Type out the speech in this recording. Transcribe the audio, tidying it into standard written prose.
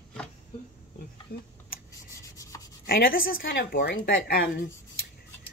I know this is kind of boring, but